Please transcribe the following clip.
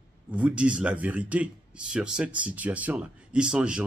Vous disent la vérité sur cette situation-là. Ils sont gentils.